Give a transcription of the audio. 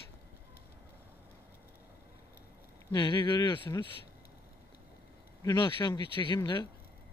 Nehri görüyorsunuz. Dün akşamki çekimde.